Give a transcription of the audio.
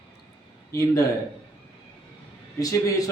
இந்த ரிஷபேஸ்வர.